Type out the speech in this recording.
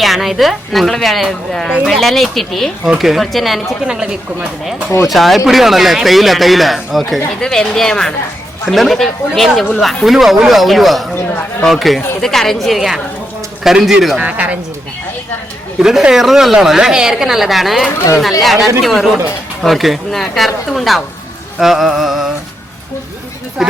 ആണ് ഇത്. ഞങ്ങൾ വെള്ളെണ്ണ ഇട്ടിട്ട് കുറച്ച് നനച്ചിട്ട് ഞങ്ങൾ വിൽക്കും അതില്. ഓ, ചായപ്പൊടിയാണല്ലേ? തേയില, തേയില. ഓക്കെ. ഇത് വെന്തയമാണ്. എന്താണ്? വെന്ത ഉലുവ. ഉലുവ, ഉലുവ, ഉലുവ. ഓക്കെ. ഇത് കരഞ്ചീരകമാണ്. കരിഞ്ചീരകം. ആ, കരഞ്ചീരകം. ഇതൊക്കെ ഹെയറിന് നല്ലതാണല്ലേ? ഹെയർക്ക് നല്ലതാണ്. നല്ല അടർത്തി വരും. കറുത്തുണ്ടാവും. ആ ആ ആ ആ.